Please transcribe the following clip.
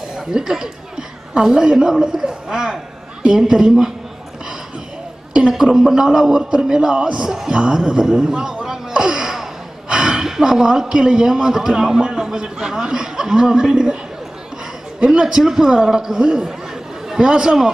இருக்கட்டும், நல்லா என்ன அவ்வளவுக்கு. ஏன் தெரியுமா, எனக்கு ரொம்ப நாளா ஒருத்தர் மேல ஆசை. யார் அவரு? நான் வாழ்க்கையில ஏமாந்துட்டேன் மாமா. அம்மா என்ன சிலுப்பு வேற கிடக்குது, பேசாம.